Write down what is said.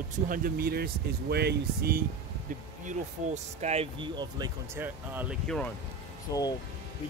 200 meters is where you see the beautiful sky view of Lake Ontario, Lake Huron. So we